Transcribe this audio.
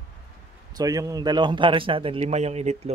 So yung dalawang pares natin, lima yung initlog.